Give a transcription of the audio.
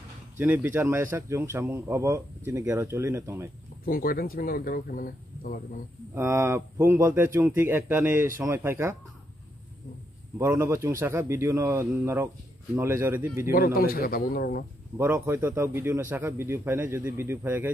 Chini bichar maiyasak chwng samung obo chini gherao choli no tongnai. Phung koitani simi norok gherao khaimani, tola rimani? Phung bolte chwng thik 1ta ni somoi phaikha. Borokno bo chwng sakha, BDO no norok knowledge ridi, BDO no Borok tamo sakha tabuk norokno? Borok hoito tau BDO no sakha, BDO phainai, jodi BDO phaiya khe.